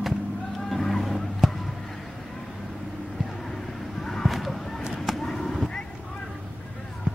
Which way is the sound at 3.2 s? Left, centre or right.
Centre.